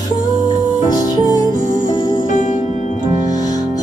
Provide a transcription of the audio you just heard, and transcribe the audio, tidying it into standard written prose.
Frustrated.